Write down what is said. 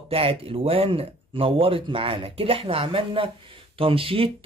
بتاعت ال WAN نورت معانا كده. إحنا عملنا تنشيط.